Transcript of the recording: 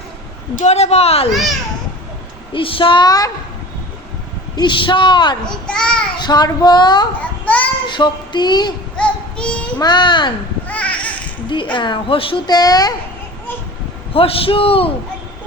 জোরে বল। ঈশ্বর, ঈশ্বর সর্ব শক্তি মান। হস্যুতে হস্যু।